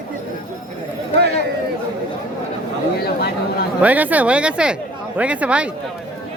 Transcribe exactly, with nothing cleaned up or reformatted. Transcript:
হয়ে গেছে, হয়ে গেছে, হয়ে গেছে ভাই।